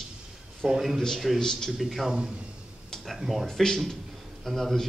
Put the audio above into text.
For industries to become more efficient, and that, as